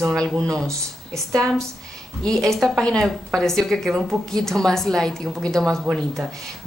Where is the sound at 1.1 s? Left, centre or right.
Right.